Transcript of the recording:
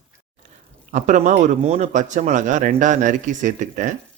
அப்புறமா ஒரு 3 பச்சை மிளகாய் ரெண்டாக நறுக்கி சேர்த்துக்கிட்டேன்.